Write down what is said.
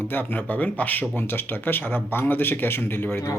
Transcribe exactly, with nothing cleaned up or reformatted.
মধ্যে আপনারা পাবেন পাঁচশো পঞ্চাশ টাকা, সারা বাংলাদেশে cash on delivery দেবো।